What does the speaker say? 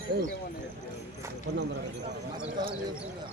Phone number.